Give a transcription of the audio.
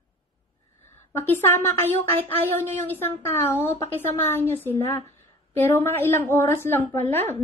Makisama kayo kahit ayaw nyo yung isang tao, pakisamahan nyo sila. Pero mga ilang oras lang pala.